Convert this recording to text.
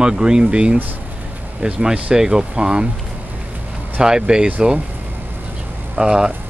Green beans. There's my sago palm, Thai basil.